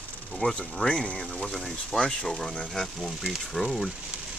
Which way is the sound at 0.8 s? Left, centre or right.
Centre.